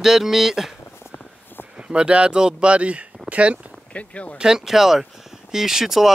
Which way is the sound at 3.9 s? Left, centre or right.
Left.